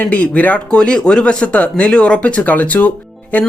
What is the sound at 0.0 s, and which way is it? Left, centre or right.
Speech, left.